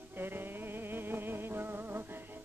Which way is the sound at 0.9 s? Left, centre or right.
Right.